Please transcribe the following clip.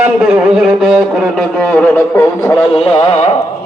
হুজুরে দয়া করে নজর পৌঁছান আল্লাহ।